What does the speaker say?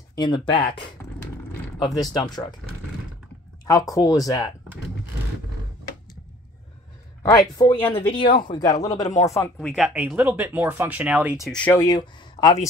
in the back of this dump truck. How cool is that? All right, before we end the video, we've got a little bit more functionality to show you. Obviously,